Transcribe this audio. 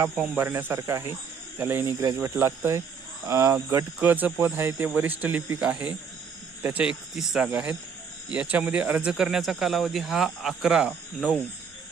Form भरण्यासारखा आहे, त्याला any graduate लागतं आहे. गट कचं पद आहे, ते वरिष्ठ लिपिक आहे, त्याच्या 31 जागा आहेत. याच्यामध्ये अर्ज करण्याचा कालावधी हा 11/9.